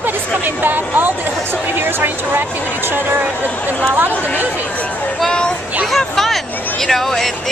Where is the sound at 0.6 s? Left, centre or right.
Right.